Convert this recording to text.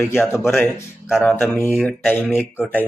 की आता बरं आहे, कारण आता मी टाईम एक टाईम.